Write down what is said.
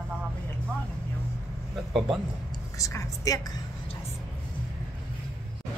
Nelabai ir norim jau. Bet pabandom. Kažką vis tiek rasim.